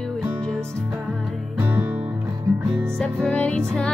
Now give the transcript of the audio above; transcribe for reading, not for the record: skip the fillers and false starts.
Doing just fine. Except for any time.